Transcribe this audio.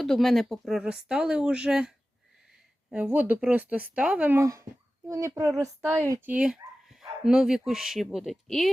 У мене попроростали вже. Воду просто ставимо, і вони проростають, і нові кущі будуть. І